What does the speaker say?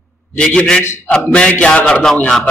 देखिए फ्रेंड्स, अब मैं क्या करता हूँ, यहाँ पर।